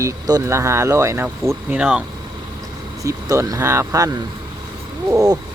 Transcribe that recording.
อีกต้นละ500นะครับ ขุดพี่น้อง 10 ต้น5,000 โอ้